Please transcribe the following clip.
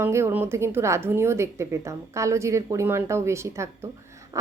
সঙ্গে ওর মধ্যে কিন্তু রাঁধুনিও দেখতে পেতাম, কালো জিরের পরিমাণটাও বেশি থাকতো।